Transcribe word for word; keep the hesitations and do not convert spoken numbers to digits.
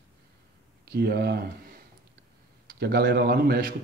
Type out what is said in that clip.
Que a, que a galera lá no México.